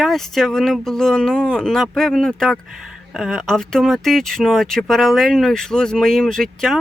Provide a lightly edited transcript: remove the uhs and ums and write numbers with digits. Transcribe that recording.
Щастя, воно було, ну, напевно, так автоматично чи паралельно йшло з моїм життям.